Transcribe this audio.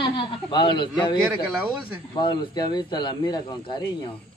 Pablo, usted No quiere que la use. Pablo, usted ha visto la mira con cariño.